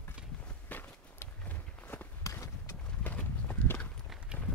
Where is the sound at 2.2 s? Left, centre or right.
Left.